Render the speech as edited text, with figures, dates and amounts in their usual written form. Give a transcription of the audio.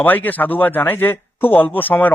সবাইকে সাধুবাদ জানাই যে খুব অল্প সময়ের।